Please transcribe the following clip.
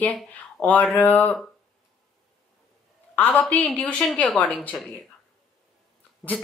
है, और आप अपनी इंट्यूशन के अकॉर्डिंग चलिएगा।